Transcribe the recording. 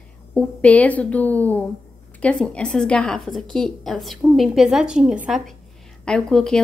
O peso do... Porque assim, essas garrafas aqui, elas ficam bem pesadinhas, sabe? Aí eu coloquei